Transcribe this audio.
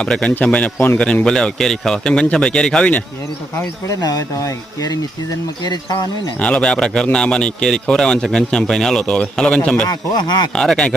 આપણે ઘનશ્યામભાઈને ફોન કરીને બોલાવો કેરી ખાવા. કેમ ઘનશ્યામભાઈ, કેરી ખાવી ને? કેરી તો ખાવી જ પડે ને હવે તો, હવે કેરીની સિઝનમાં કેરી જ ખાવાની ને. હાલો ભાઈ, આપણા ઘરના આંબાની કેરી ખવડાવવાની છે ઘનશ્યામભાઈને. હાલો તો હવે, હાલો ઘનશ્યામભાઈ. હા, ખો હા. અરે કાંઈ.